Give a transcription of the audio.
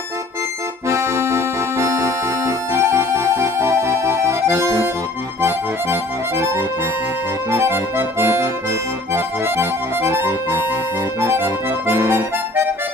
(no speech)